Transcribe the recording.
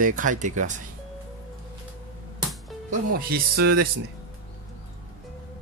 で書いてください。これもう必須ですね。